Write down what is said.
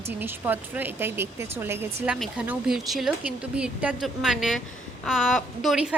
জিনিসপত্র, এটাই দেখতে চলে গেছিলাম। এখানেও ভিড় ছিল, কিন্তু ভিড়টা মানে দড়ি।